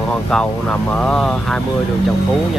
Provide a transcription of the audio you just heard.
Hoàn Cầu nằm ở 20 đường Trần Phú nha.